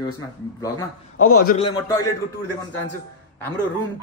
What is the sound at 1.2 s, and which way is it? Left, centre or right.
Speech, left.